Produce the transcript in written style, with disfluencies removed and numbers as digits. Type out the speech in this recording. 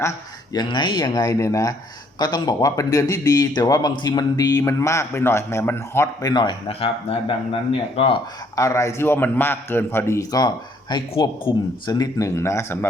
ยังไงยังไงเนี่ยนะก็ต้องบอกว่าเป็นเดือนที่ดี แต่ว่าบางทีมันดีมันมากไปหน่อยแหมมันฮอตไปหน่อยนะครับนะดังนั้นเนี่ยก็อะไรที่ว่ามันมากเกินพอดีก็ให้ควบคุมสักนิดหนึ่งนะสำหรับ